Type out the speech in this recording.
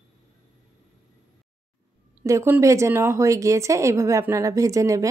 দেখুন ভেজে নেওয়া হয়ে গিয়েছে। এইভাবে আপনারা ভেজে নেবেন।